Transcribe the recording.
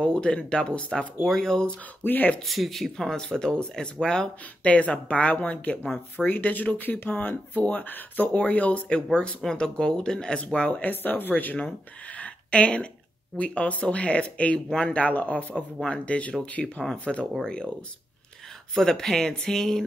Golden Double Stuffed Oreos. We have two coupons for those as well. There's a buy one, get one free digital coupon for the Oreos. It works on the golden as well as the original. And we also have a $1 off of one digital coupon for the Oreos. For the Pantene